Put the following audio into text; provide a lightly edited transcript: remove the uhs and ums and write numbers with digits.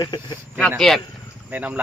น่าเกลียด ในน้ำ